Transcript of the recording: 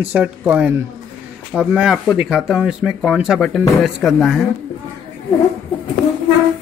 Insert coin. अब मैं आपको दिखाता हूँ इसमें कौन सा बटन प्रेस करना है।